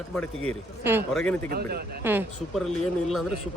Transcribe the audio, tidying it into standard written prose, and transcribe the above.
ಮಾಡಿ ತೆಗೀರಿ, ಹೊರಗೇನೆ ತೆಗೆದ್ಬಿಡಿ. ಸೂಪರ್ ಅಲ್ಲಿ ಏನು ಇಲ್ಲ ಅಂದ್ರೆ ಸೂಪರ್.